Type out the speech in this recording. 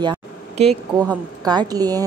Cake को हम काट लिए हैं।